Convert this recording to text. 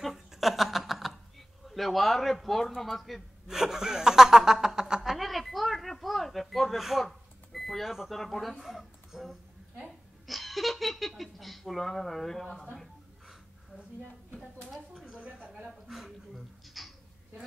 Le voy a dar report nomás que le toque a él. Dale report, report. Report, report. Report, ya le pasé report. ¿Eh? Culón a la verga. Ahora sí ya quita todo eso y vuelve a cargar la página de YouTube.